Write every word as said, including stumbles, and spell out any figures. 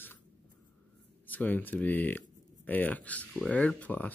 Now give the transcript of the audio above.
It's going to be ax squared plus